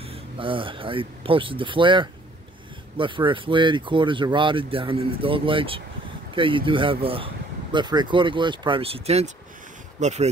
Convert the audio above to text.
I posted the flare. Left rear flare, the quarters are rotted down in the dog legs. Okay, you do have a left rear quarter glass, privacy tint, left rear.